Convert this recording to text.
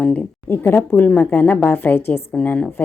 ఇక్కడ పూల్ మకానా బాగా ఫ్రై చేసుకున్నాను.